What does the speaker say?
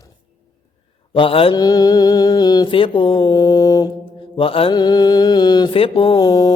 وأنفقوا. وأنفقوا.